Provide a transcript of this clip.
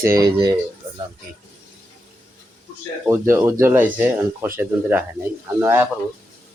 এই যে ওর নাম কি, উজ্জ্বল আইছে, খোরশেদ রাখে নাই, আর নয়া করবো।